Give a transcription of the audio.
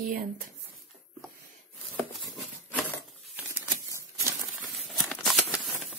Клиент.